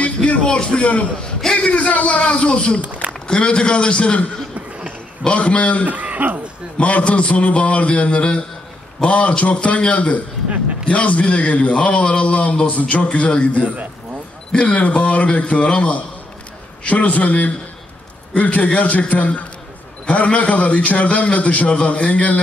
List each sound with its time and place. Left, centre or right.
0.0 s a man's voice: left
1.4 s a sound: centre
1.7 s a man's voice: left
2.8 s a sound: right
3.3 s a man's voice: left
5.9 s speech: right
6.8 s a man's voice: left